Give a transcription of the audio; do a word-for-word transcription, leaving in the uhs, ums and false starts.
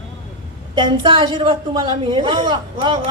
त्यांचा आशीर्वाद तुम्हाला मिळेल. वा वा वा.